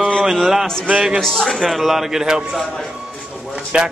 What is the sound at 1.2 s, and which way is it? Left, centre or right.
A man's voice, centre.